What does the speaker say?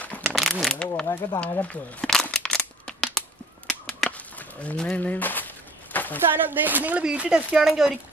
കുറെയൊക്കെ താഴെ പോയി. സാധനം നിങ്ങൾ വീട്ടിൽ ടെസ്റ്റ് ചെയ്യുകയാണെങ്കിൽ.